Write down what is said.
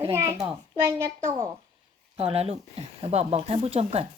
แบงก็บอก มันกระโตก พอแล้วลูกอ่ะบอกท่านผู้ชมก่อน